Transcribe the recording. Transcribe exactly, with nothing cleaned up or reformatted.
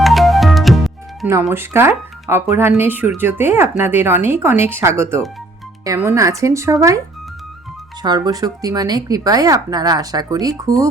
নমস্কার, অপরাহ্নের সূর্যতে আপনাদের অনেক অনেক স্বাগত। কেমন আছেন সবাই? সর্বশক্তিমানের কৃপায় আপনারা আশা করি খুব।